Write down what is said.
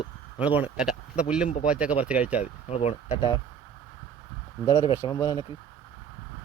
നമ്മൾ പോണ് ടാറ്റ. എന്താ പുല്ലും പോച്ചൊക്കെ പറിച്ച് കഴിച്ചാൽ മതി. നമ്മൾ പോണ് ടാറ്റ. എന്താണ് ഒരു വിഷമം പോലെ എനിക്ക്?